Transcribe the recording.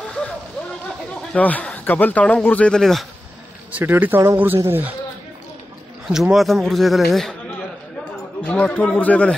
دا کابل تاڼه هم غورځېدلې ده، سیټیډي تاڼه هم غورځېدلې ده، جومات هم غورځېدلی دی، جومات ټول غورځېدلی.